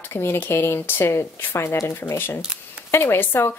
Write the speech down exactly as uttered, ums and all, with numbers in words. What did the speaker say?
Communicating to find that information. Anyway, so.